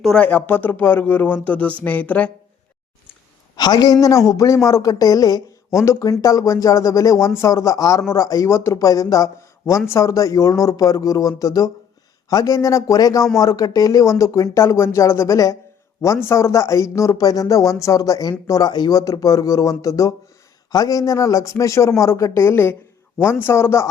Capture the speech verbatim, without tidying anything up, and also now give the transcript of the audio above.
ಎಂಟುನೂರ ಎಪ್ಪತ್ತು ರೂಪಾಯಿವರೆಗೂ ಇರುವಂಥದ್ದು ಸ್ನೇಹಿತರೆ. ಹಾಗೆ ಇಂದಿನ ಹುಬ್ಬಳ್ಳಿ ಮಾರುಕಟ್ಟೆಯಲ್ಲಿ ಒಂದು ಕ್ವಿಂಟಾಲ್ ಗೊಂಜಾಳದ ಬೆಲೆ ಒಂದು ಸಾವಿರದ ಆರುನೂರ ಐವತ್ತು ರೂಪಾಯಿದಿಂದ ಒಂದು ಸಾವಿರದ ಏಳ್ನೂರು ರೂಪಾಯಿವರೆಗೂ ಇರುವಂಥದ್ದು. ಹಾಗೆ ಇಂದಿನ ಕೊರೆಗಾಂವ್ ಮಾರುಕಟ್ಟೆಯಲ್ಲಿ ಒಂದು ಕ್ವಿಂಟಾಲ್ ಗೊಂಜಾಳದ ಬೆಲೆ ಒಂದು ಸಾವಿರದ ಐದುನೂರು ರೂಪಾಯಿದಿಂದ ಒಂದು ಸಾವಿರದ ಎಂಟುನೂರ ಐವತ್ತು ರೂಪಾಯಿವರೆಗೂ ಇರುವಂಥದ್ದು. ಹಾಗೆ ಇಂದಿನ ಲಕ್ಷ್ಮೇಶ್ವರ ಮಾರುಕಟ್ಟೆಯಲ್ಲಿ ಒಂದು ಸಾವಿರದ.